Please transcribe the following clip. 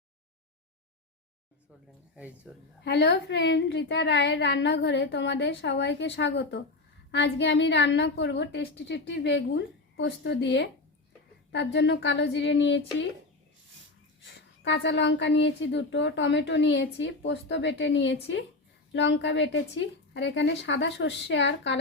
Hello friend, Rita রায়ের রান্নাঘরে তোমাদের সবাইকে স্বাগত। আজকে আমি রান্না করব টেস্টি টেস্টি বেগুন পোস্ত দিয়ে। তার জন্য কালো জিরে নিয়েছি, কাঁচা লঙ্কা নিয়েছি দুটো, টমেটো নিয়েছি, পোস্ত বেটে নিয়েছি, লঙ্কা বেটেছি, আর এখানে সাদা সর্ষে আর কালো।